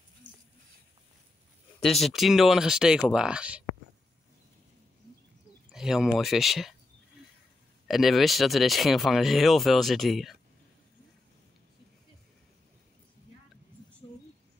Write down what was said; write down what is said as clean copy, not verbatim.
Dit is de tiendoornige stekelbaars. Heel mooi visje. En we wisten dat we deze gingen vangen, dus heel veel zit hier.